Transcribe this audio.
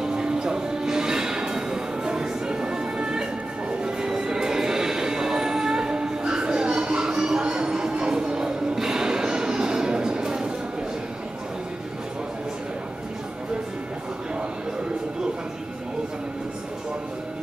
我不有看剧情，我有看那个。